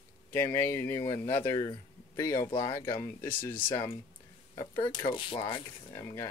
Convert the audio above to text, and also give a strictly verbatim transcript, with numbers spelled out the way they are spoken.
Getting ready to do another video vlog. Um, this is um, a fur coat vlog. I'm gonna